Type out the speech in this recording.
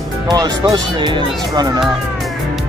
Well, it's supposed to be, and it's running out.